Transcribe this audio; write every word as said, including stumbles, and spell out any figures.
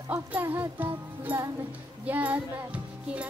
A tehetetlen gyermek, kinek.